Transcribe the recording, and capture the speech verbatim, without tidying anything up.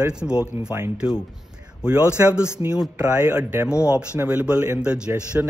It's working fine too. We also have this new try a demo option available in the Gestion.